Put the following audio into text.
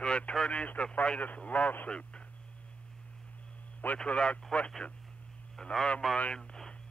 To attorneys to fight a lawsuit, which without question, in our minds,